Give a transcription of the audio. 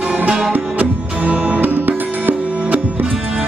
(no speech)